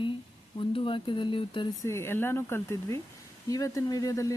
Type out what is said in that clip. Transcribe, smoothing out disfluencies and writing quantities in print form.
ಒಂದು ವಾಕ್ಯದಲ್ಲಿ ಉತ್ತರಿಸಿ ಎಲ್ಲಾನು ಕಲ್ತಿದ್ವಿ. ಇವತ್ತಿನ ವಿಡಿಯೋದಲ್ಲಿ.